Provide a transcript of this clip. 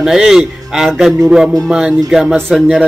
Naye aganyulwa mu maanyi g'amasannyalaze.